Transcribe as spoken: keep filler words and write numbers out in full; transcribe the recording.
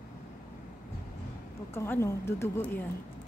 Huwag kang ano, dudugo yan.